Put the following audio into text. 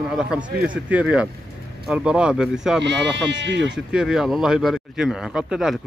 على 560 ريال. البرابر يسامن على 560 ريال. الله يبارك الجمعة. غطينا لكم.